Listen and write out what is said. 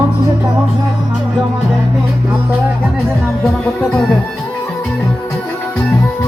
তেমন নাম জমা দেননি, আপনারা এখানে এসে নাম জমা করতে পারবেন।